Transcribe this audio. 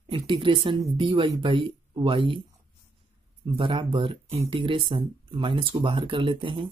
Integration dy by y बराबर integration, minus को बाहर कर लेते हैं।